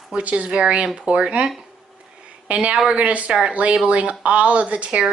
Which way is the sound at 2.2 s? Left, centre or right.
Right.